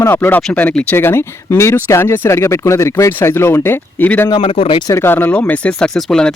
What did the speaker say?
మనం upload option పైన click చేయగానే మీరు స్కాన్ చేసి రెడీగా పెట్టుకున్నది రిక్వైర్డ్ సైజులో ఉంటే ఈ విధంగా మనకు రైట్ సైడ్ కార్నర్లో మెసేజ్ సక్సెస్ఫుల్ అనేది.